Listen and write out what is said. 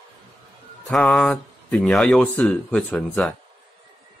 它顶牙优势会存在。